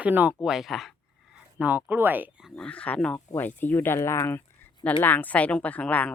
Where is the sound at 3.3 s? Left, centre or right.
Left.